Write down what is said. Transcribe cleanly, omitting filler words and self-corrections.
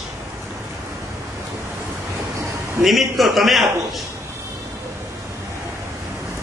નિમિત્ત તો તમે આપો છો.